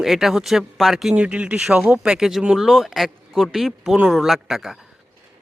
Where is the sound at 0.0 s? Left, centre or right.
Centre.